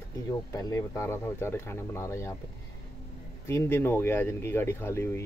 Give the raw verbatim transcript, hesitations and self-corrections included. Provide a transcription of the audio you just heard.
कि जो पहले बता रहा था बेचारे खाना बना रहे हैं यहाँ पे, तीन दिन हो गया जिनकी गाड़ी खाली हुई।